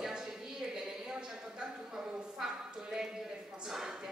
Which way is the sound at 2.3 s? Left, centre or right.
Centre.